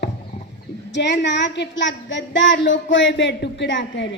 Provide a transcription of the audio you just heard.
જેના કેટલાક ગદ્દાર લોકોએ બે ટુકડા કર્યા.